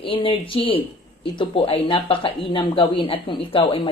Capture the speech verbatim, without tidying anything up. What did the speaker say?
Energy. Ito po ay napakainam gawin at kung ikaw ay